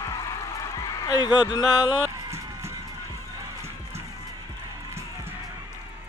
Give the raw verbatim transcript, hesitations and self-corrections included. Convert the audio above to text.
There you go, Denali.